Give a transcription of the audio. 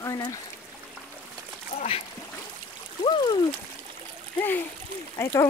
Aynen. Woo! I thought.